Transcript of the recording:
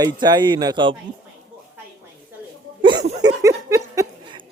ใจ๊นะครับ